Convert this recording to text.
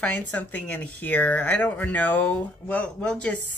Find something in here. I don't know. Well, we'll just